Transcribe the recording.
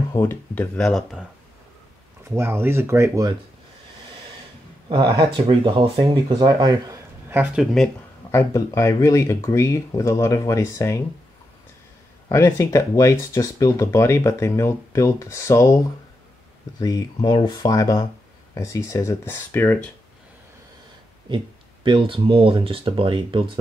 Developer. Wow, these are great words. I had to read the whole thing because I have to admit, I really agree with a lot of what he's saying. I don't think that weights just build the body, but they build the soul, the moral fiber, as he says it, the spirit. It builds more than just the body, it builds the